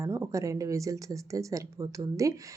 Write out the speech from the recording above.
ఒక 2 విజిల్స్ వస్తే సరిపోతుంది.